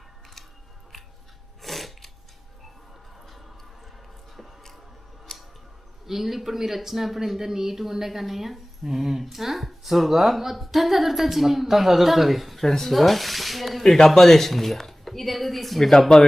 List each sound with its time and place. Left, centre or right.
0.9 s scissors: centre
1.6 s a sound: centre
6.1 s a man's voice: centre
16.1 s speech: left